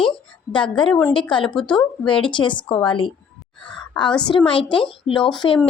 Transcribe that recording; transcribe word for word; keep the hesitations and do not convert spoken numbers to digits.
దగ్గర ఉండి కలుపుతూ వేడి చేసుకోవాలి. అవసరమైతే లో ఫ్లేమ్.